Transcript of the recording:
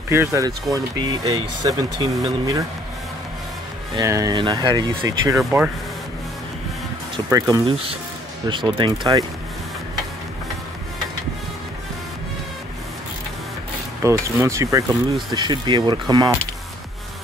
Appears that it's going to be a 17 millimeter, and I had to use a cheater bar to break them loose. They're so dang tight. But once you break them loose, they should be able to come out.